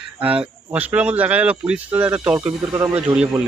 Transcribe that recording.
হসপিটালের মধ্যে দেখা গেল পুলিশের সাথে একটা তর্ক বিতর্কতার মধ্যে জড়িয়ে পড়লেন।